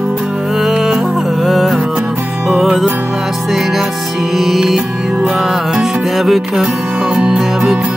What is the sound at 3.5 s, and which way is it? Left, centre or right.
Music, centre.